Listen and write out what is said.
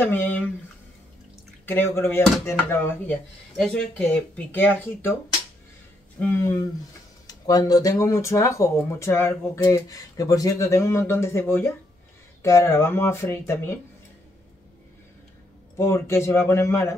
También creo que lo voy a meter en el lavavajillas. Eso es que piqué ajito. Cuando tengo mucho ajo o mucho algo que por cierto tengo un montón de cebolla, que ahora la vamos a freír también, porque se va a poner mala.